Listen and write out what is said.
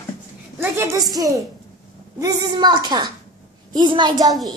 Look at the screen. This is Mocha. He's my doggy.